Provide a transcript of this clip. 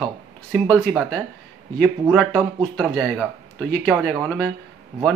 Simple सी बात है, ये पूरा टर्म उस तरफ जाएगा तो ये क्या हो जाएगा मालूम है, 1।